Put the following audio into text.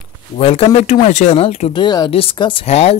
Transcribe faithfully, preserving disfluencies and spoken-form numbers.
Welcome back to my channel. Today I discuss health.